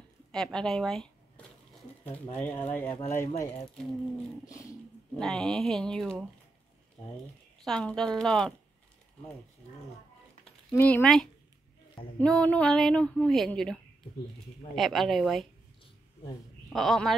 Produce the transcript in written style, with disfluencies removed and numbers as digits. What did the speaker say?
แอบอะไรไว้ ไหนอะไรแอบอะไรไม่แอบ ไหนเห็นอยู่ ไหน สั่งตลอด ไม่ มีอีกไหม นู่อะไรนู่เห็นอยู่ดู แอบอะไรไว้ เอาออกมา.